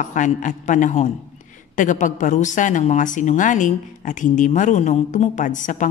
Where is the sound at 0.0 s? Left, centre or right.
Left.